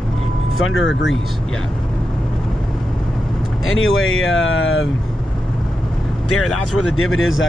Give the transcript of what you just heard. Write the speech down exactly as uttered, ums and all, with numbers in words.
Thunder agrees. Yeah. Anyway, uh, there, that's where the divot is.